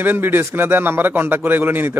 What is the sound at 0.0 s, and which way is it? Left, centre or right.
A man's voice, right.